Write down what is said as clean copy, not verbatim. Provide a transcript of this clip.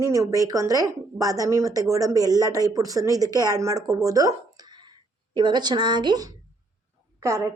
ನೀವು ಬೇಕು ಅಂದರೆ ಬಾದಾಮಿ ಮತ್ತು ಗೋಡಂಬಿ ಎಲ್ಲ ಡ್ರೈ ಫ್ರೂಟ್ಸನ್ನು ಇದಕ್ಕೆ ಆ್ಯಡ್ ಮಾಡ್ಕೋಬೋದು. ಇವಾಗ ಚೆನ್ನಾಗಿ ಕ್ಯಾರೆಟ್.